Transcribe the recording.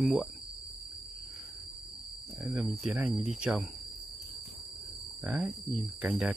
Muộn. Đấy, giờ mình tiến hành mình đi trồng. Đấy, nhìn cảnh đẹp.